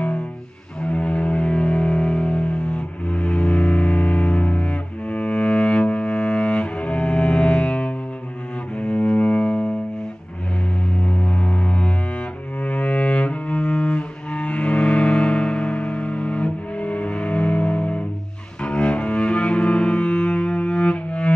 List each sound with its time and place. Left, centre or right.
0.8 s music: left
11.1 s pulse: left
12.6 s cello: left